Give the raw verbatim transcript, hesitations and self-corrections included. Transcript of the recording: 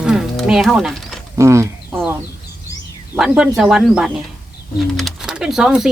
อืมแม่เฮาน่ะ อืม อ๋อวันเพิ่นสวรรค์บัดนี่ อืม มันเป็นสองสี่